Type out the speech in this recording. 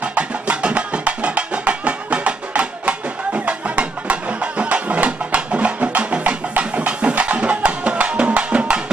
(no speech)